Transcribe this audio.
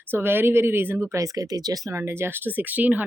So very very reasonable ప్రైస్కి అయితే ఇచ్చేస్తున్నానండి. Just 1600.